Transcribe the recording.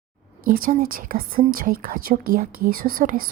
예전에 제가 쓴 저희 가족 이야기 소설에서.